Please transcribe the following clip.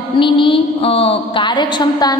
કિડનીની કાર્યક્ષમતા.